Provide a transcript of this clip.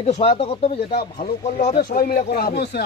সহায়তা করতে হবে, যেটা ভালো করলে হবে সবাই মিলে করা হবে।